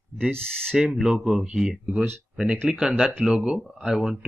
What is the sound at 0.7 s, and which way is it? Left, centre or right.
Speech, centre.